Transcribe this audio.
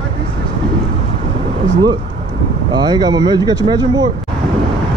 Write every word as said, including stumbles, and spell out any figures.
Let's look. Uh, I ain't got my measure. You got your measuring board?